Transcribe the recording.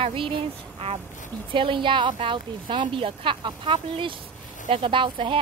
Readings. I be telling y'all about the zombie apocalypse that's about to happen.